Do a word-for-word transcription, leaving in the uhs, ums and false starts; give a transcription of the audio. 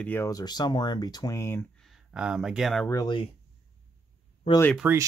Videos or somewhere in between. Um, again, I really, really appreciate.